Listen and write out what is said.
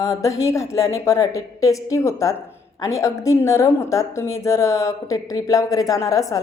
दही घातल्याने पराठे टेस्टी होतात आणि अगदी नरम होतात. तुम्ही जर कुठे ट्रिपला वगैरे जाणार असाल.